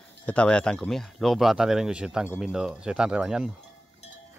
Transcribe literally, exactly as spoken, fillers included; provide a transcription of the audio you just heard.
Estas ovejas están comidas. Luego por la tarde vengo y se están comiendo, se están rebañando.